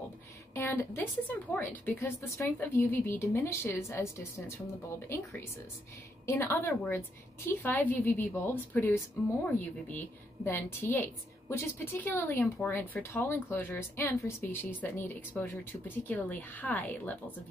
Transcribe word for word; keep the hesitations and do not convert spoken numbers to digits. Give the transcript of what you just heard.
And this is important because the strength of U V B diminishes as distance from the bulb increases. In other words, T five U V B bulbs produce more U V B than T eights, which is particularly important for tall enclosures and for species that need exposure to particularly high levels of